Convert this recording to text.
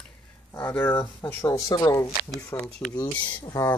There are actually several different TVs.